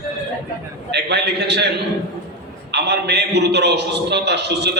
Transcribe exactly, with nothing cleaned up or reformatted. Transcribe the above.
এক ভাই লিখেছেন, আমার মেয়ে গুরুতর অসুস্থ, তার সুস্থতা।